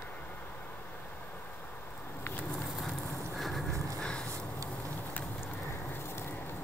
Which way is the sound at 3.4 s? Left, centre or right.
Centre.